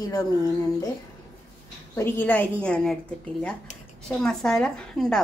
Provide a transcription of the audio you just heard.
Kilo മീനുണ്ട്. 1 kilo അരി ഞാൻ എടുത്തിട്ടില്ല, പക്ഷെ മസാല ഉണ്ടാവും.